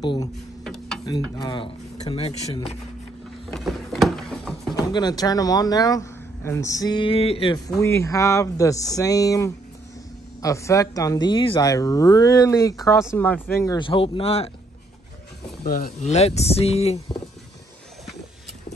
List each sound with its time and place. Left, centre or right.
0.0 s speech: centre
0.7 s mechanisms: centre
1.0 s speech: centre
3.5 s a sound: centre
4.9 s speech: centre
15.6 s speech: left